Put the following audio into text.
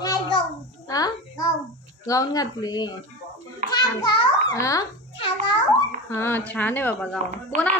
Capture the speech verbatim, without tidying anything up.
हा, गाऊन घातली. हा हा, छान आहे बाबा गाऊन. कोण?